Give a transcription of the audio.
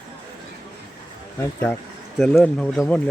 หลังจากเจริญพระพุทธมนต์